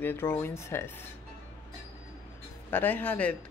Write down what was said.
The drawing says. But I had it